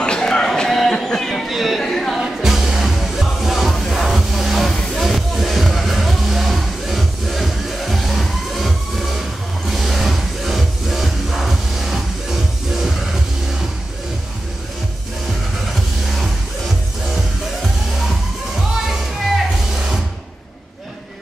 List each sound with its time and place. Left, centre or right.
0.0 s a sound: centre
0.7 s a sound: centre
1.5 s chatter: centre
2.1 s music: centre
5.0 s music: centre
16.2 s music: centre